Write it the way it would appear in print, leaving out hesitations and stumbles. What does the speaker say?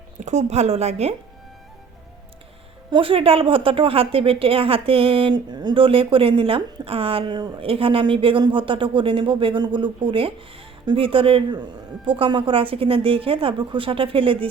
খুব ভালো লাগে। মসুর ডাল ভর্তাটাও হাতে বেটে হাতে ডলে করে নিলাম। আর এখানে আমি বেগুন ভর্তাটা করে নেব। বেগুনগুলো পুড়ে ভিতরের পোকামাকড় আছে কিনা দেখে তারপর খোসাটা ফেলে দিচ্ছি।